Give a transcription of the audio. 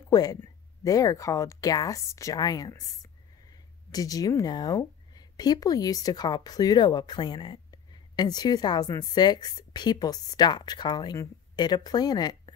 Liquid. They are called gas giants. Did you know? People used to call Pluto a planet. In 2006, people stopped calling it a planet.